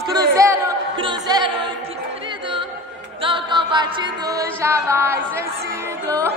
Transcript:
Cruzeiro, Cruzeiro querido, não combatido, jamais vencido.